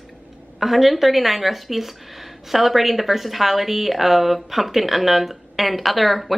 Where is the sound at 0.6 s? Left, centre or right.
Centre.